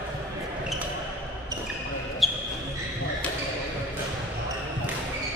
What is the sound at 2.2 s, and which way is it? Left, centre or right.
Basketball bounce, centre.